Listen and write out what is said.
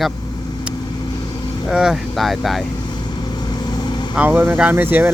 ครับ เออตายตาย เอาเพื่อเป็นการไม่เสียเวลา